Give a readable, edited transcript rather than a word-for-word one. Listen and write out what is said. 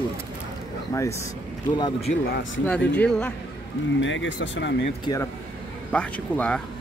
Mas do lado de lá, assim, lado de lá, um mega estacionamento que era particular.